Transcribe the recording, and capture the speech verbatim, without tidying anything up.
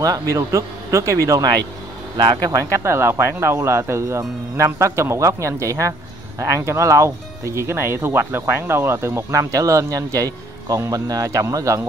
Đó, video trước trước cái video này là cái khoảng cách là khoảng đâu là từ năm tấc cho một gốc nha anh chị ha. Ăn cho nó lâu thì vì cái này thu hoạch là khoảng đâu là từ một năm trở lên nha anh chị. Còn mình trồng nó gần.